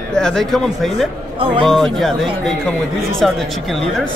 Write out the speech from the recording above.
They come unpainted, but yeah, they come with these. These are the chicken leaders.